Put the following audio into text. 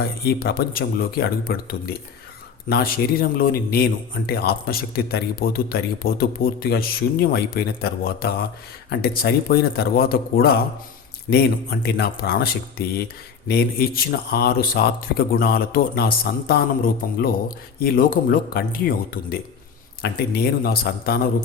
ఈ ప్రపంచంలోకి అడుగుపెడుతుంది. నా శరీరంలోని నేను అంటే ఆత్మశక్తి తరిగిపోతూ తరిగిపోతూ పూర్తిగా శూన్యం అయిపోయిన తర్వాత, అంటే చనిపోయిన తర్వాత కూడా నేను అంటే నా ప్రాణశక్తి నేను ఇచ్చిన 6 సాత్విక గుణాలతో నా సంతానం రూపంలో ఈ లోకంలో కంటిన్యూ అవుతుంది. అంటే నేను నా సంతాన రూపంలో.